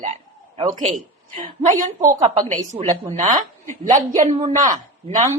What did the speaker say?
Okay. Ngayon po, kapag naisulat mo na, lagyan mo na ng